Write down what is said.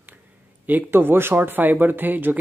एक तो वो शॉर्ट फाइबर थे जो कि